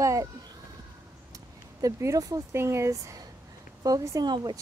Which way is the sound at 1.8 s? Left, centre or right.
Right.